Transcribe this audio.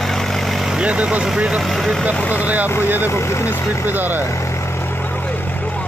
ये देखो स्पीड का पता चलेगा आपको। ये देखो कितनी स्पीड पे जा रहा है।